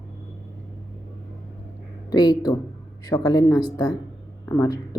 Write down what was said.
তো এই তো সকালের নাস্তা আমার।